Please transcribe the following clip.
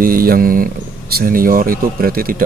Yang senior itu berarti tidak.